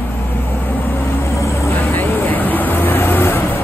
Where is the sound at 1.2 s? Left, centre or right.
Left.